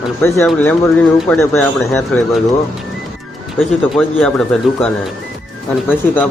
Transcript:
અને પછી આપણે લેમ્બોર્ગિની ઉપાડે ભાઈ આપણે હેથળી બાજુ હો. પછી તો પહોંચીએ આપણે ભાઈ દુકાને. અને પછી તો.